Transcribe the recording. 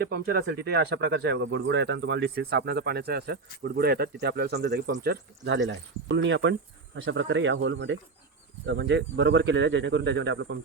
ते पंक्चर असेल तिथे अशा प्रकारचे आहे बघा, बुडबुडं येतात, तुम्हाला दिसतील साबणाचं पाण्याचं असं बुडबुडं येतात, तिथे आपल्याला समजतं की पंक्चर झालेलं आहे. होलनी आपण अशा प्रकारे या होलमध्ये म्हणजे बरोबर केलेलं आहे, जेणेकरून त्याच्यामध्ये आपलं.